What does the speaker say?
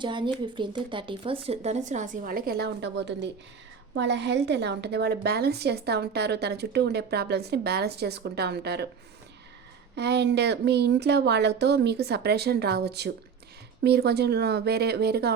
January 15th 31st ధనుసు రాశి వాళ్ళకి ఎలా ఉండబోతుంది, వాళ్ళ హెల్త్ ఎలా ఉంటుంది, వాళ్ళు బ్యాలెన్స్ చేస్తూ ఉంటారు, తన చుట్టూ ఉండే ప్రాబ్లమ్స్ని బ్యాలెన్స్ చేసుకుంటూ ఉంటారు. అండ్ మీ ఇంట్లో వాళ్ళతో మీకు సపరేషన్ రావచ్చు, మీరు కొంచెం వేరుగా.